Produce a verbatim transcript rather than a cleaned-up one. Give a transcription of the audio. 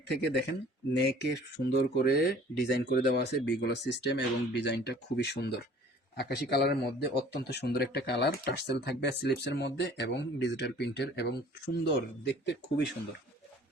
থেকে দেখেন, নেকে সুন্দর করে ডিজাইন করে দেওয়া আছে, বিগোলা সিস্টেম, এবং ডিজাইনটা খুবই সুন্দর। আকাশি কালারের মধ্যে অত্যন্ত সুন্দর একটা কালার, টার্সেল থাকবে স্লিভসের মধ্যে এবং ডিজিটাল প্রিন্টের, এবং সুন্দর দেখতে, খুবই সুন্দর।